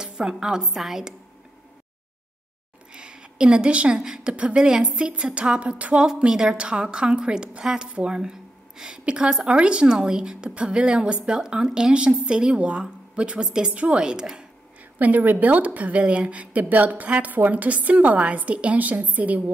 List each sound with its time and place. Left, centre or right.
0.0 s a woman's voice: centre
2.9 s a sound: right
4.0 s a woman's voice: centre
4.3 s a woman's voice: right
4.6 s a woman's voice: centre
9.9 s a woman's voice: centre
13.4 s a woman's voice: centre
13.7 s a woman's voice: right
15.0 s a woman's voice: right